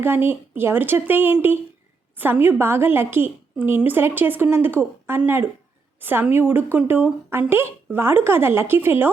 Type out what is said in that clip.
కానీ ఎవరు చెప్తే ఏంటి, సంయు బాగా లక్కీ నిన్ను సెలెక్ట్ చేసుకున్నందుకు అన్నాడు. సంయు ఉడుక్కుంటూ, అంటే వాడు కాదా లక్కీ ఫెలో?